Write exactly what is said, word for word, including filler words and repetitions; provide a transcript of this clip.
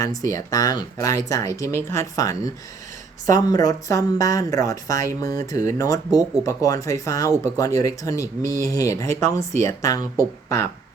เสียตังค์รายจ่ายที่ไม่คาดฝัน ซ่อมรถซ่อมบ้านหลอดไฟมือถือโน้ตบุ๊กอุปกรณ์ไฟฟ้า อุปกรณ์อิเล็กทรอนิกส์มีเหตุให้ต้องเสียตังค์ปุบปับ